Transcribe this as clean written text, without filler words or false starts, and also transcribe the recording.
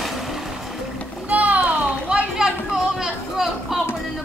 No! Why did you have to put all that gross popcorn in the